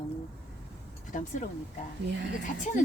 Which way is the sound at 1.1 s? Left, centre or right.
Left.